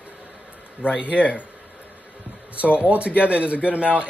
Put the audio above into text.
Right here. So altogether, there's a good amount.